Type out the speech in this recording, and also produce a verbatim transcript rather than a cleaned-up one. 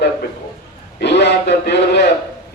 ಆಗ್ಬೇಕು. ಇಲ್ಲ ಅಂತ ಹೇಳಿದ್ರೆ.